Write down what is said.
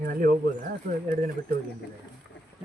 ನೀವು ಅಲ್ಲಿ ಹೋಗ್ಬೋದಾ ಅಥವಾ 2 ದಿನ ಬಿಟ್ಟು ಹೋಗಿ ಅಂದಿದ್ದಾರೆ?